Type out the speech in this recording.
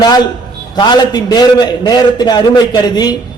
ஆனால் காலத்தின் நேரத்தின் அருமை கருதி.